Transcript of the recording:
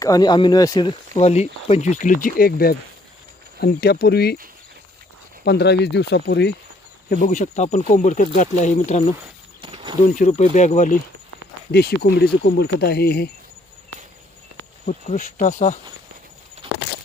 आणि अमिनो ॲसिडवाली 25 किलोची एक बॅग. आणि त्यापूर्वी 15-20 दिवसापूर्वी हे बघू शकता आपण, कोंबडखत घातलं आहे मित्रांनो. 200 रुपये बॅगवाली देशी कोंबडीचं कोंबडखत आहे हे. उत्कृष्ट असा.